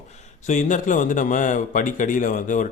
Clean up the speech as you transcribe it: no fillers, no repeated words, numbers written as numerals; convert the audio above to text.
so இந்த இடத்துல வந்து நம்ம படிக்கடியில் வந்து ஒரு